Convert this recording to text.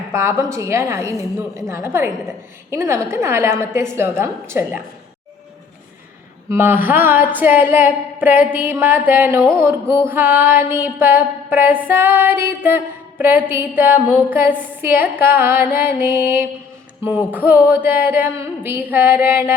പാപം ചെയ്യാനായി നിന്നു എന്നാണ് പറയുന്നത്. ഇനി നമുക്ക് നാലാമത്തെ ശ്ലോകം ചൊല്ലാം. മഹാചല പ്രതിമതനോർഗുഹാനിപ പ്രസാരിത പ്രതിതമുഖസ്യ കാനനെ മുഖോദരം വിഹരണ.